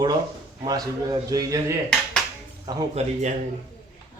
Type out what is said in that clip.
ઘોડો માસી જોઈ રહ્યા છે, શું કરી રહ્યા છે.